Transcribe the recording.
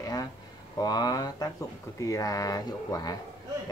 Có tác dụng cực kỳ là hiệu quả.